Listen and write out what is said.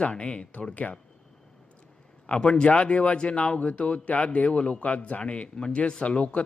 जाणे. थोडक्यात आपण ज्या देवाचे नाव घेतो त्या देवलोकात जाणे म्हणजे सलोक.